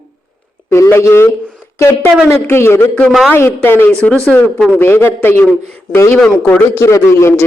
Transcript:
பிள்ளையே, கெட்டவனுக்கு எதுக்குமா இத்தனை சுறுசுறுப்பும் வேகத்தையும் தெய்வம் கொடுக்கிறது என்று.